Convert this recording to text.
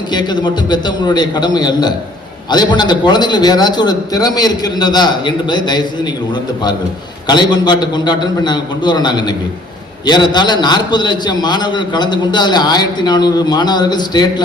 கேட்கறது மட்டும் பெற்றவங்களுடைய கடமை அல்ல. அதே போல் அந்த குழந்தைங்களுக்கு வேற ஏதாச்சும் ஒரு திறமை இருக்கின்றதா என்பதை தயவுசெய்து நீங்கள் உணர்ந்து பாருங்கள். கலை பண்பாட்டு கொண்டாட்டம் இப்போ நாங்கள் கொண்டு வரோம். நாங்கள் இன்னைக்கு ஏறத்தாழ 40 லட்சம் மாணவர்கள் கலந்து கொண்டு அதில் 1400 மாணவர்கள் ஸ்டேட்.